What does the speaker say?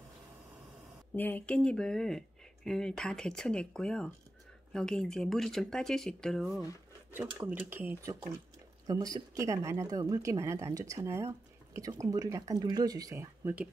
네, 깻잎을 다 데쳐냈고요. 여기 이제 물이 좀 빠질 수 있도록 조금 이렇게 조금 너무 습기가 많아도 물기 많아도 안 좋잖아요. 이렇게 조금 물을 약간 눌러주세요. 물기.